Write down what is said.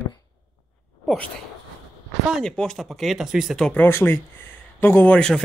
Pošte. Slanje pošta paketa, svi ste to prošli. Dogovoriš na.